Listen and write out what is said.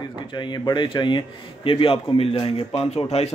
के चाहिए, बड़े चाहिए, ये भी आपको मिल जाएंगे। 528।